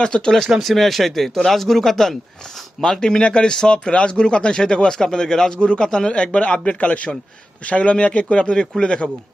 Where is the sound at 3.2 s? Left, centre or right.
Left.